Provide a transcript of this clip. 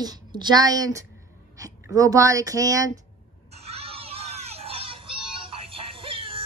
Giant robotic hand.